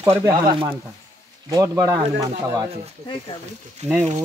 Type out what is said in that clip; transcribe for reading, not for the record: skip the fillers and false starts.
ऊपर भी हनुमान था, बहुत बड़ा हनुमान था वहाँ पे। नहीं।